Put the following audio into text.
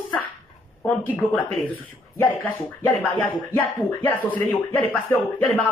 Ça, qu'on appelle les réseaux sociaux. Il y a les clashs, il y a les mariages, il y a tout, il y a la sorcellerie, il y a les pasteurs, il y a les marabouts.